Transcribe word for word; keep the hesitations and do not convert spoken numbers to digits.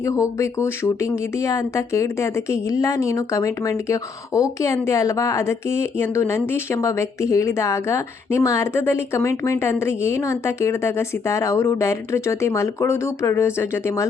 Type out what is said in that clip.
ಹೋಗಬೇಕು, ಶೂಟಿಂಗ್ ಇದೆಯಾ ಅಂತ ಕೇಳಿದೆ. ಅದಕ್ಕೆ ಇಲ್ಲ, ನೀನು ಕಮಿಟ್ಮೆಂಟ್ಗೆ ಓಕೆ ಅಂದೆ ಅಲ್ವಾ ಅದಕ್ಕೆ ಎಂದು ನಂದೀಶ್ ಎಂಬ ವ್ಯಕ್ತಿ ಹೇಳಿದಾಗ, ನಿಮ್ಮ ಅರ್ಥದಲ್ಲಿ ಕಮಿಟ್ಮೆಂಟ್ ಅಂದರೆ ಏನು ಅಂತ ಕೇಳಿದಾಗ ಸಿತಾರ ಅವರು ಡೈರೆಕ್ಟರ್ ಜೊತೆ ಮಲ್ಕೊಳ್ಳೋದು, ಪ್ರೊಡ್ಯೂಸರ್ ಜೊತೆ ಮಲ್.